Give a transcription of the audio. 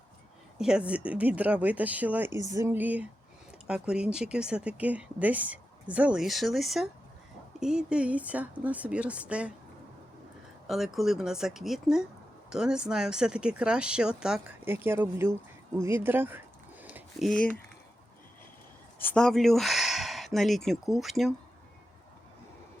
Я з відра витащила із землі, а корінчики все-таки десь залишилися. І дивіться, вона собі росте. Але коли вона заквітне, то не знаю, все-таки краще отак, як я роблю у відрах. І ставлю на літню кухню.